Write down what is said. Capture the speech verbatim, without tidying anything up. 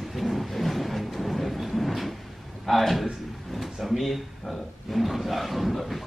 Alright, listen. So me, hold up. Let me.